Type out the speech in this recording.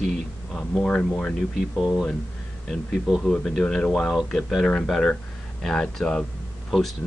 See more and more new people and people who have been doing it a while get better and better at posting.